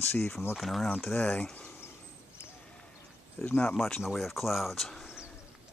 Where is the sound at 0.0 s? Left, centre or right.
Left.